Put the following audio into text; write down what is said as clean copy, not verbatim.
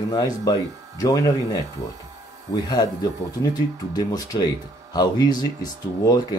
Organized by Joinery Network, we had the opportunity to demonstrate how easy it is to work.